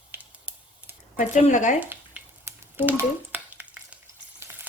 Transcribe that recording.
பச்சை மிளகாய், பூண்டு.